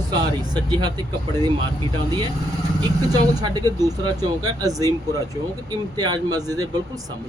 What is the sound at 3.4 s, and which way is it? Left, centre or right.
Speech, centre.